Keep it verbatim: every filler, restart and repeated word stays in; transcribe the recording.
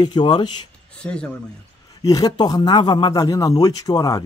Que horas? Seis da manhã. E retornava a Madalena à noite, que horário?